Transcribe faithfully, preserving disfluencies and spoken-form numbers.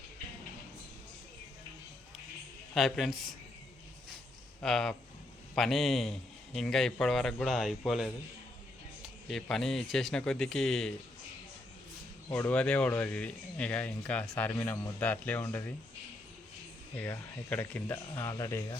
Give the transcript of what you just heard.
Hi friends, పని ఇంకా ఇప్పటి వరకు కూడా అయిపోలేదు. ఈ పని చేసిన కొద్దికి ఒడవదే ఒడవది ఇది. ఇక ఇంకా సారిమిన ముద్ద అట్లే ఉండదు. ఇక ఇక్కడ కింద ఆల్రెడీ ఇక.